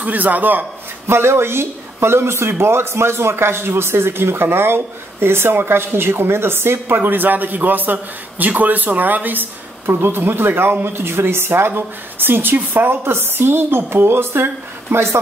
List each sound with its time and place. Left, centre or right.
0.0 s a man's voice: right
1.0 s speech: right